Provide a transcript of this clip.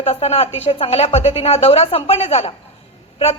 असताना अतिशय चांगल्या पद्धतीने हा दौरा संपन्न झाला.